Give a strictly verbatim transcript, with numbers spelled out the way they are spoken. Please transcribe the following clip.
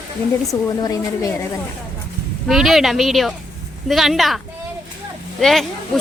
ഇതിന്റെ ഒരു സുഖം എന്ന് പറയുന്നത് വേറെ തന്നെ. വീഡിയോ ഇടാം, വീഡിയോ. ഇത് കണ്ടാ? ദേ.